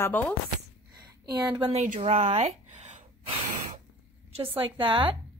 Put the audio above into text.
Bubbles. And when they dry, just like that.